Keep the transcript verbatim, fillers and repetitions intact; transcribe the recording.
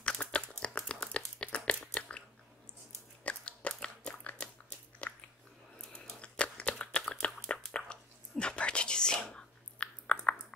Na parte de cima.